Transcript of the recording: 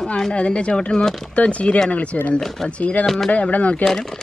അതിന്റെ ചുവട്ടിൽ മൊത്തം ചീരയാണ് കിളിച്ച് വരുന്നത്. അപ്പം ചീര നമ്മുടെ എവിടെ നോക്കിയാലും.